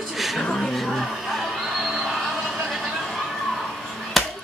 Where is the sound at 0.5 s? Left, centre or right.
Centre.